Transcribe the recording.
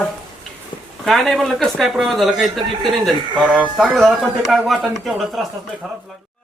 काय नाही म्हणलं, कसं काय प्रवास झाला? काही तकलीफ तर नाही झाली? चांगलं झालं, पण ते काय वाटाने तेवढाच रस्ताच नाही खराब लागला.